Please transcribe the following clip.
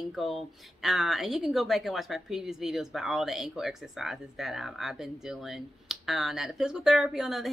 Ankle. And you can go back and watch my previous videos about all the ankle exercises that I've been doing. Now, the physical therapy, on the other